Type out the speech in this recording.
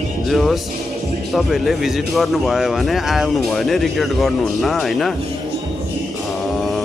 जे होस्, तपाईँहरूले भिजिट गर्नुभयो भने, आउनुभयो भने रिग्रेट गर्नुहुन्न होइन।